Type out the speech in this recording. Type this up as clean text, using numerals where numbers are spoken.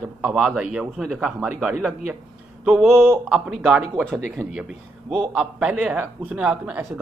जब आवाज़ आई है, उसने देखा हमारी गाड़ी लग गई है, तो वो अपनी गाड़ी को, अच्छा देखें जी, अभी वो अब पहले है, उसने आकर ना ऐसे।